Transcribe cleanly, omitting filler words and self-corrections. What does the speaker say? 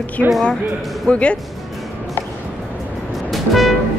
QR. We're good?